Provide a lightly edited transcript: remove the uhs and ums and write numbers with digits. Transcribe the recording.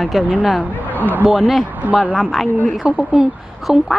Kiểu như là buồn này mà làm anh thì không quát.